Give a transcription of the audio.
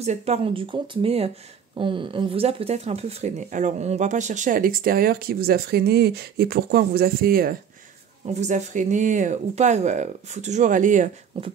Vous êtes pas rendu compte, mais on vous a peut-être un peu freiné. Alors, on va pas chercher à l'extérieur qui vous a freiné et pourquoi on vous a freiné ou pas. Faut toujours aller, on peut